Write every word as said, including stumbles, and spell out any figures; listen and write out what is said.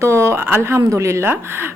তো আলহামদুলিল্লাহ।